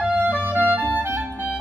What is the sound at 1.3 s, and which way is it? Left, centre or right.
Organ, right.